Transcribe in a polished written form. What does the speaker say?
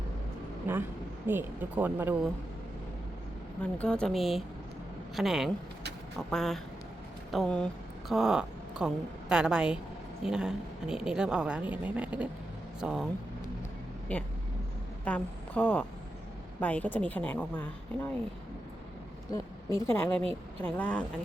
นะ นี่ทุกคนมาดู มันก็จะมี แขนง ออกมา ตรงข้อของแต่ละใบนี่นะคะ อันนี้นี่เริ่มออกแล้วนี่เห็นไหมแม่เล็กๆสอง เนี่ย ตามข้อ ใบก็จะมีแขนงออกมาน้อยๆมีทุกแขนงเลยมีแขนงล่างอันนี้